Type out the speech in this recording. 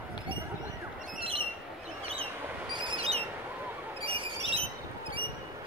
(no speech)